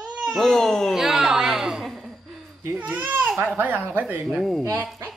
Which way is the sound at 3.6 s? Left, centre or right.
Right.